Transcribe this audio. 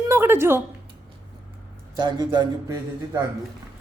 നോക്കട്ടെ ജോ. Thank you, thank you പ്രിയ ചേച്ചി, thank you.